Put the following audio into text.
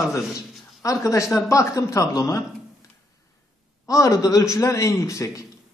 Fazladır. Arkadaşlar baktım tabloma. Ağrı'da ölçülen en yüksek.